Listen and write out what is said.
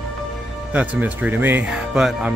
That's a mystery to me, but I'm